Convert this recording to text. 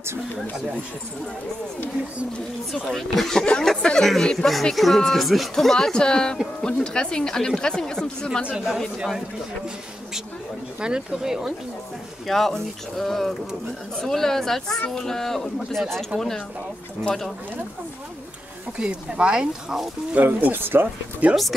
Zucchini, Stangensellerie, Paprika, Tomate und ein Dressing. An dem Dressing ist ein bisschen Mandelpüree dran. Mandelpüree und? Ja, und Sole, Salzsole und ein bisschen Zitrone, Kräuter. Okay, Weintrauben. Obst, klar. Hier? Obst.